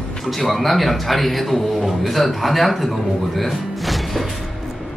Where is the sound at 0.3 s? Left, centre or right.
Centre.